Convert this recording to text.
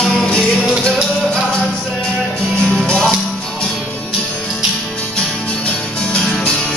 The other hearts.